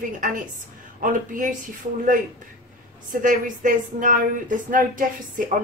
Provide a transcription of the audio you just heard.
And it's on a beautiful loop, so there's no deficit on.